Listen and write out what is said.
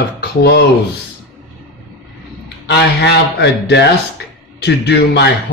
Of clothes. I have a desk to do my